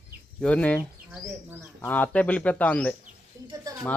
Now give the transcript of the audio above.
ఎవరిని? అదే మన అత్తయ్య పిలిపిస్తా ఉంది. మా.